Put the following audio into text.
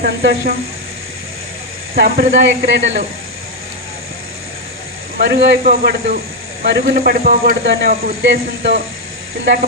సంతోషం. సాంప్రదాయ క్రీడలు మరుగైపోకూడదు, మరుగున పడిపోకూడదు అనే ఒక ఉద్దేశంతో ఇందాక.